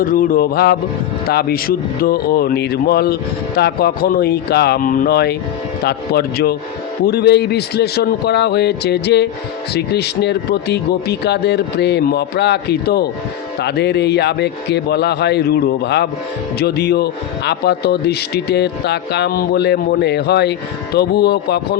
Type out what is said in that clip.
রূঢ়ভাব, তা বিশুদ্ধ ও নির্মল, তা কখনোই কাম নয়। তাৎপর্য: পূর্বেই বিশ্লেষণ করা হয়েছে যে শ্রীকৃষ্ণের প্রতি গোপিকাদের প্রেম অপ্রাকৃত। তাদের এই আবেগকে বলা হয় রূঢ়ভাব। যদিও আপাত দৃষ্টিতে তা কাম বলে মনে হয়, তবুও কখনো।